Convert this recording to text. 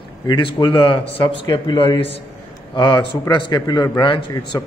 It is called the subscapularis suprascapular branch. It